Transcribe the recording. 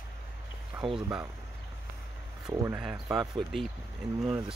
The hole's about 4.5, 5 foot deep in one of the